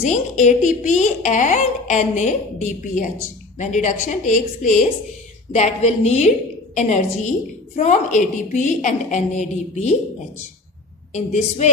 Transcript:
ATP and NADPH. When reduction takes place, that will need energy from ATP and NADPH. In this way,